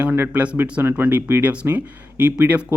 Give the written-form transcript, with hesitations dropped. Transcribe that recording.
500+ bits ఉన్నటువంటి ఈ పీడిఎఫ్స్ని ఈ పీడిఎఫ్.